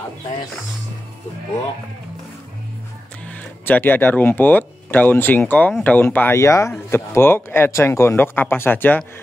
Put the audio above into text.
Jadi ada rumput, daun singkong, daun paya, debok, eceng gondok, apa saja.